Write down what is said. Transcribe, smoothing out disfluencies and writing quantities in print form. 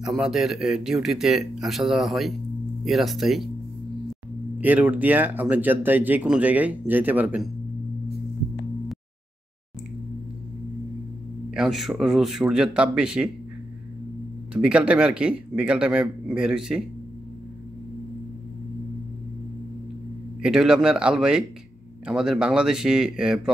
আমাদের ডিউটিতে আসা যাওয়া হয় এই রাস্তায়। এই রোড দিয়া আপনি জেদ্দায় যে কোনো জায়গায় যাইতে পারবেন। এখন সূর্যের তাপ বেশি, তো বিকাল টাইমে আর কি, বিকাল টাইমে বের হয়েছি। এটা হইলো আপনার আলবাইক, আমাদের বাংলাদেশি।